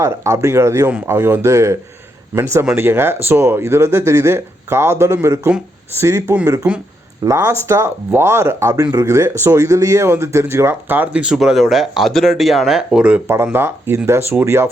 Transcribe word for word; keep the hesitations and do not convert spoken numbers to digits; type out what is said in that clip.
அப்படிங்கிறதையும் அவங்க வந்து மென்ஷன் பண்ணிக்கங்க. ஸோ இதுலேருந்தே தெரியுது, காதலும் இருக்கும், சிரிப்பும் இருக்கும், லாஸ்ட்டாக வார் அப்படின்னு இருக்குது. ஸோ இதுலேயே வந்து தெரிஞ்சுக்கலாம், கார்த்திக் சுப்புராஜோட அதிரடியான ஒரு படம் தான் இந்த சூர்யா.